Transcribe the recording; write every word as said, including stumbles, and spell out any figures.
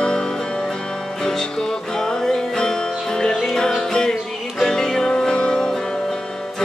मुझको भावे गलियां तेरी गलियां।